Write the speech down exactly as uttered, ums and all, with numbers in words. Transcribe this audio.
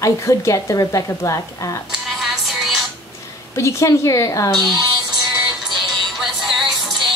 I could get the Rebecca Black app. But you can hear um,